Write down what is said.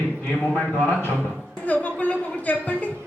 ఈ మూమెంట్ ద్వారా చూద్దాం. ఒక్కొక్కళ్ళు ఒక్కొక్కటి చెప్పండి.